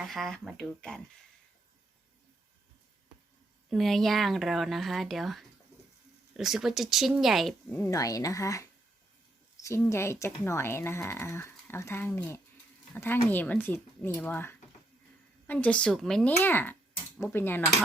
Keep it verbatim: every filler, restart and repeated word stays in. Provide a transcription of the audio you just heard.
นะคะ มาดูกัน เนื้อย่างเรานะคะ เดี๋ยว รู้สึกว่าจะชิ้นใหญ่หน่อยนะคะ ชิ้นใหญ่จักหน่อยนะคะเอาเอาทางนี้ เอาทางนี้มันสินี่บ่มันจะสุกไหมเนี่ยบ่เป็นหยังเนาะ。